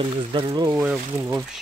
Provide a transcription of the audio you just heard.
Здоровая, вон вообще.